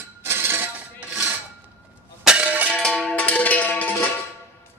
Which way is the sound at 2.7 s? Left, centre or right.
Centre.